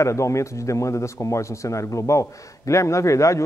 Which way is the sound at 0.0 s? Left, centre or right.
Left.